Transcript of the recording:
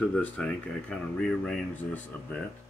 To this tank, I kind of rearranged this a bit.